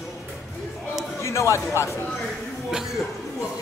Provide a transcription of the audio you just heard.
You know I do hot sauce.